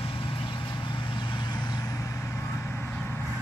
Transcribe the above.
(no speech)